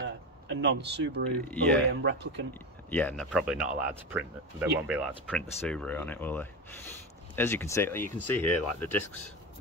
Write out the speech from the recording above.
A non-Subaru OEM replicant. Yeah, and they're probably not allowed to print it. They won't be allowed to print the Subaru on it, will they? As you can see here, like the discs.